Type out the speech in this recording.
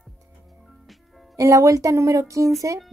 En la vuelta número 15